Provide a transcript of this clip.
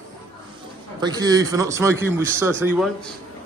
Thank you for not smoking, we certainly won't.